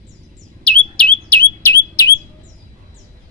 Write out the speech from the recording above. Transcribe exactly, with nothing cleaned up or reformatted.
(no speech)